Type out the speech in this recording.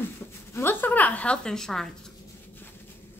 Let's talk about health insurance.